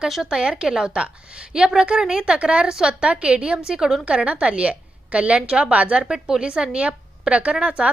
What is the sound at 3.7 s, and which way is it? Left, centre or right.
Speech, centre.